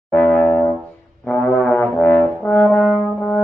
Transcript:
(no speech)